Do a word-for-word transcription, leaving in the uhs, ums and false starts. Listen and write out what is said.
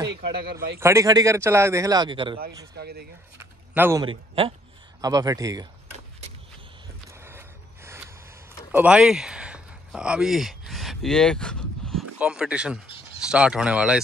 खड़ा कर बाइक, खड़ी खड़ी कर चला देख ले आगे कर आगे खिसका के देखिए। ना घूम रही है अब फिर ठीक है। ओ भाई अभी ये कंपटीशन स्टार्ट होने वाला है।